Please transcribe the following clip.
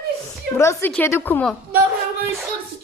Burası kedi kumu. Bak arkadaşlar.